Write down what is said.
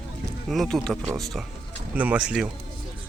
Ну тут просто нема слів.